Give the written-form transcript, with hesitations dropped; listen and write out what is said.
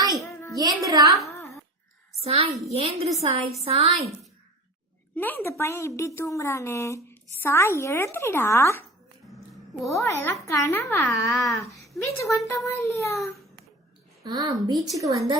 ஏந்திரா சாய், ஏந்திரு சாய், சாய். என்ன இந்த பையன் இப்படி தூங்குறானே? சாய் எழுந்துடுடா. ஓ, எல்லாம் கனவா? பீச்சுக்கு வந்துட்டோமா இல்லையா? ஆ, பீச்சுக்கு வந்தா.